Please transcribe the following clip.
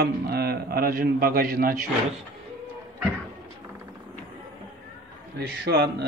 Aracın bagajını açıyoruz. Ve şu an